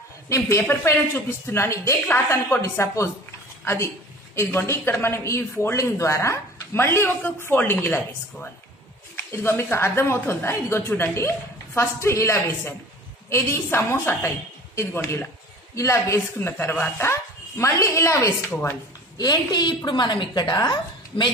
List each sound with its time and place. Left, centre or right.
0.3 s a woman's voice: left
9.1 s a woman's voice: left
16.3 s a woman's voice: left
19.1 s a woman's voice: left
19.8 s a woman's voice: left